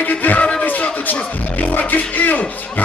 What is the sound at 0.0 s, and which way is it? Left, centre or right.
Speech, left.